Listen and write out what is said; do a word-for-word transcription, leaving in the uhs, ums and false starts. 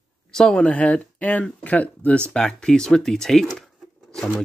So I went ahead and cut this back piece with the tape. So I'm gonna